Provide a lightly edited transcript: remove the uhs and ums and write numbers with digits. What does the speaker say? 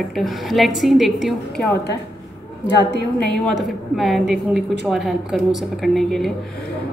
But let's see, देखती हूँ क्या होता है, जाती हूँ, नहीं हुआ तो फिर मैं देखूँगी कुछ और हेल्प करूँ उसे पकड़ने के लिए।